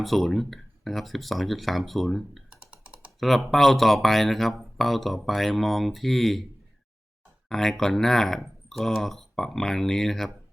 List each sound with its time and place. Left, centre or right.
0.0 s speech: centre
2.5 s computer keyboard: centre
3.2 s speech: centre
7.5 s speech: centre